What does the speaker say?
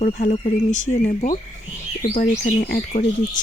ভালো করে মিশিয়ে নেব। এবার এখানে অ্যাড করে দিচ্ছি।